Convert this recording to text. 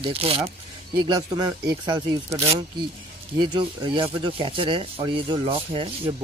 देखो आप, ये ग्लव्स तो मैं एक साल से यूज़ कर रहा हूँ कि ये जो यहाँ पर जो कैचर है और ये जो लॉक है ये।